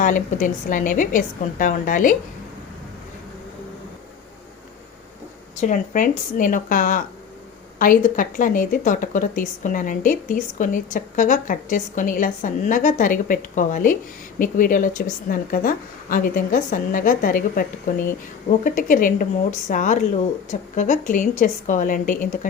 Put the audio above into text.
తాలింపు దినుసులు అనేవి వేసుకుంటూ ఉండాలి. చూడండి ఫ్రెండ్స్, నేను ఒక 5 కట్టలు అనేది తోటకూర తీసుకున్నానండి. తీసుకొని చక్కగా కట్ చేసుకొని ఇలా సన్నగా తరిగి పెట్టుకోవాలి. మీకు వీడియోలో చూపిస్తున్నాను కదా, ఆ విధంగా సన్నగా తరిగి పెట్టుకొని 1కి 2-3 సార్లు చక్కగా క్లీన్ చేసుకోవాలండి. ఎందుకంటే